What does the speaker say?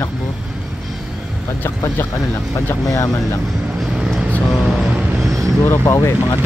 Tinakbo. Padyak-padyak ano lang, padyak mayaman lang. So siguro pa uwi mga